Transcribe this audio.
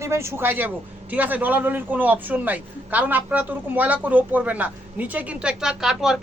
দিবেন, শুকায় যাবো, ঠিক আছে? ডলাডলির কোনো অপশন নাই, কারণ আপনারা তো ওরকম ময়লা করেও পরবেন না। নিচে কিন্তু একটা কাটওয়ার্ক।